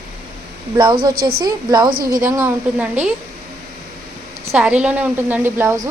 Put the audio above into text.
Blouse వచ్చేసి blouse ఈ విధంగా ఉంటుందండి. శారీలోనే ఉంటుందండి బ్లౌజు.